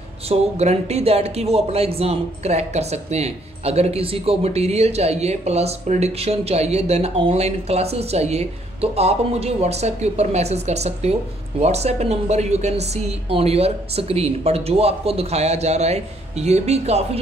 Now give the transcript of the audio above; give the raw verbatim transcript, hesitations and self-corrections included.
So guarantee that कि वो अपना एग्ज़ाम क्रैक कर सकते हैं। अगर किसी को मटेरियल चाहिए प्लस प्रेडिक्शन चाहिए, then online classes चाहिए, तो आप मुझे व्हाट्सएप के ऊपर मैसेज कर सकते हो। WhatsApp number you can see on your screen पर जो आपको दिखाया जा रहा है ये भी काफ़ी।